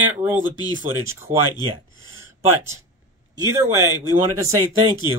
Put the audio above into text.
Can't roll the B footage quite yet. But either way, we wanted to say thank you.